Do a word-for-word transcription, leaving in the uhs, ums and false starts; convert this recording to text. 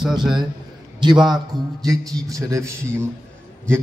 Diváků, dětí především.